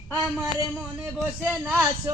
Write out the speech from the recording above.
আমারে মনে বসে না।